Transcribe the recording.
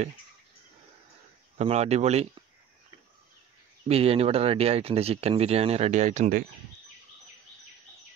നമ്മൾ അടിപൊളി ബിരിയാണി ഇവിടെ റെഡി ആയിട്ടുണ്ട്. ചിക്കൻ ബിരിയാണി റെഡി ആയിട്ടുണ്ട്.